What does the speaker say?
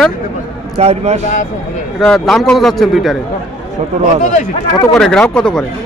4 মাস। এটা দাম কত যাচ্ছেন দুইটারে? 17,000। কত করে গ্রাহক কত করে?